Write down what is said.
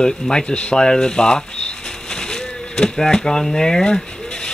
It might just slide out of the box. Let's go back on there.